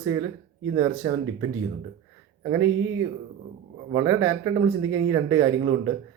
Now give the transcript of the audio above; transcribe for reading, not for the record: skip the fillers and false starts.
ഈ നേർച്ച അവൻ ഡിപ്പെൻഡ് ചെയ്യുന്നുണ്ട്. അങ്ങനെ ഈ വളരെ ഡയറക്റ്റായിട്ട് നമ്മൾ ചിന്തിക്കാൻ ഈ രണ്ട് കാര്യങ്ങളുണ്ട്.